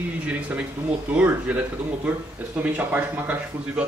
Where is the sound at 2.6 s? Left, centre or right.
Right.